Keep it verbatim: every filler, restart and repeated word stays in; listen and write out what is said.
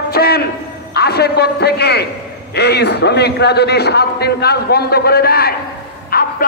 আসে থেকে? এই শ্রমিকরা যদি সাত দিন কাজ বন্ধ করে দেয়, আপনার।